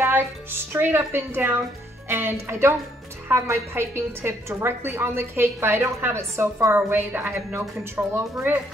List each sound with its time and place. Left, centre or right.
0.0 s a woman's voice: right
6.7 s speech: right